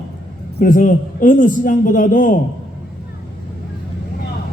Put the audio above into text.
그래서 어느 시장보다도.